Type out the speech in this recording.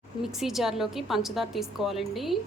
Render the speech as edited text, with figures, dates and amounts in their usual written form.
Mixie జార్లోకి పంచదార తీసుకోవాలండి.